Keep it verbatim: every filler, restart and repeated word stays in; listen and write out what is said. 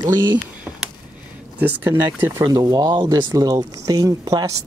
Disconnected from the wall, this little thing, plastic.